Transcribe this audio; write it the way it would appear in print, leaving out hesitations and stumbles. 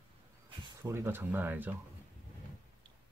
소리가 장난 아니죠?